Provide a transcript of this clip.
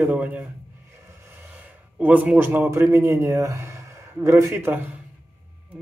Исследования возможного применения графита.